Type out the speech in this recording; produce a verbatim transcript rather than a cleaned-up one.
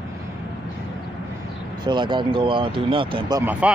Feel like I can go out and do nothing. But my